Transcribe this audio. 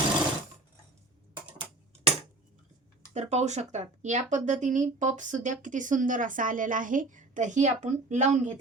तर पाहू शकतात या पद्धतीने पफ सुद्धा किती सुंदर असा आलेला आहे. तर ही आपण लावून घेतली.